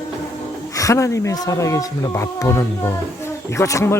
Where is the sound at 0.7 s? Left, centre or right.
Left.